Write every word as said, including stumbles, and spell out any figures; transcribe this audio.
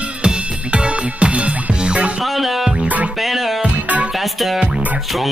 Harder, better, faster, stronger.